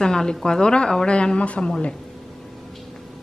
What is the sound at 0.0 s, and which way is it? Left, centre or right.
Speech, centre.